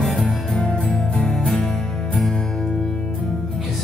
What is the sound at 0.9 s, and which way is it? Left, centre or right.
Music, left.